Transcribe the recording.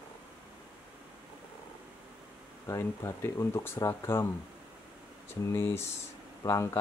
Kain batik untuk seragam jenis plangka.